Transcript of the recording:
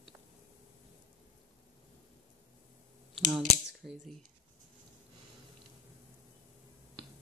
Oh, that's crazy.